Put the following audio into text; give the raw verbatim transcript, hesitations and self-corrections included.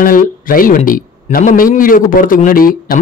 Channel ரயில் வண்டி. நம்ம main வீடியோக்கு போகிறதுக்கு முன்னாடி நம்ம